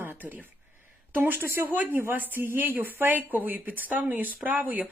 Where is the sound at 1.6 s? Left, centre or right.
Right.